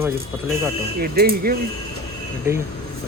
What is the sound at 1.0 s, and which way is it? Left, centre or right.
Speech, right.